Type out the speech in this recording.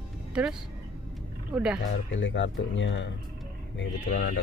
Terus udah. Kita pilih kartunya. Ini kebetulan ada.